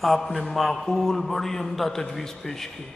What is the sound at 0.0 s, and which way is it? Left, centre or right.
A man's voice, centre.